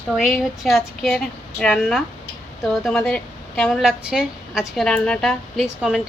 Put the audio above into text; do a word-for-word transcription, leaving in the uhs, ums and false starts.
তো এই হচ্ছে আজকের রান্না। তো তোমাদের কেমন লাগছে আজকের রান্নাটা প্লিজ কমেন্ট।